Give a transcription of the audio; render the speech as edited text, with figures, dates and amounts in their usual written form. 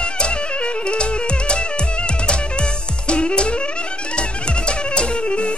(no speech)